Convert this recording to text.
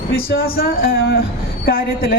വിശ്വാസ കാര്യത്തിൽ.